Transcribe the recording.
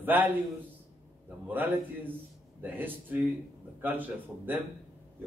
Values, the moralities, the history, the culture from them.